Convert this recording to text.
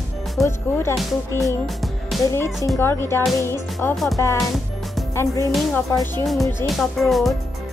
who's good at cooking, the lead singer-guitarist of a band, and dreaming of pursuing music abroad.